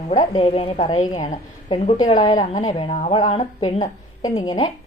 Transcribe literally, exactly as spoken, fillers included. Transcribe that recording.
കൂടെ ദേവയാനി പറയുകയാണ്. പെൺകുട്ടികളായാലും അങ്ങനെ വേണം, അവളാണ് പെണ്ണ് എന്നിങ്ങനെ.